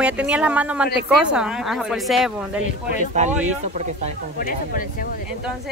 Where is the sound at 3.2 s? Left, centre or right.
Right.